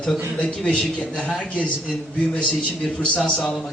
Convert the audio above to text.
Takımdaki ve şirkette herkesin büyümesi için bir fırsat sağlamak.